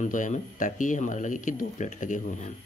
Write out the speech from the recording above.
2 mm, ताकि ये हमारा लगे कि दो प्लेट लगे हुए हैं।